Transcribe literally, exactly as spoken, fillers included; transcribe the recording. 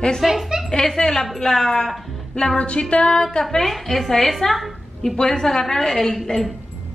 Ese, ¿Este? Ese, la, la, la brochita café, esa, esa. Y puedes agarrar el, el...